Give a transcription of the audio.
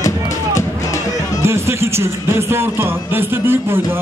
Deste küçük, deste orta, deste büyük boyda.